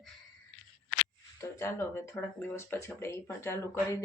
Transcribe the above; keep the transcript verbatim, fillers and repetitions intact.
તો ચાલો, હવે થોડાક દિવસ પછી આપણે એ પણ ચાલુ કરી.